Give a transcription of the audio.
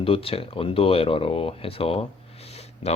온도 에러로 해서.